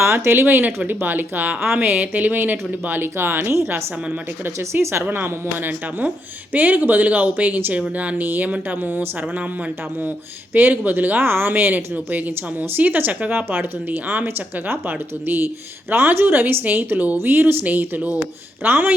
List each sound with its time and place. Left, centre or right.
0.0 s speech: right
3.5 s a woman's voice: right
5.0 s speech: right
13.3 s speech: right
14.3 s speech: right